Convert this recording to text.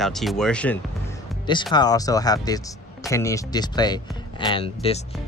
LT version. This car also have this 10-inch display and this